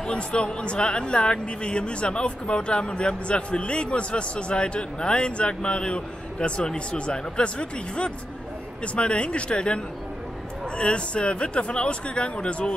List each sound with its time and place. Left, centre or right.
0.0 s speech: left